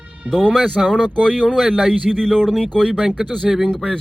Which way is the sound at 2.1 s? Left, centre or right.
Centre.